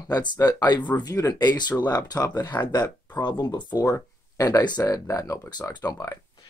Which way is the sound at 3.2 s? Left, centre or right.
Left.